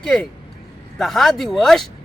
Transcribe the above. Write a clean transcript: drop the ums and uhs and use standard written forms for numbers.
के 10 दिवस.